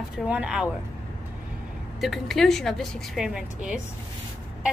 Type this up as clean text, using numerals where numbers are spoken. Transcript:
After 1 hour. The conclusion of this experiment is